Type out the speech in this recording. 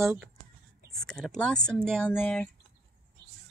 It's got a blossom down there.